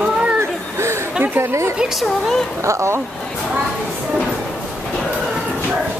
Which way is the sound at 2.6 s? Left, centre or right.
Right.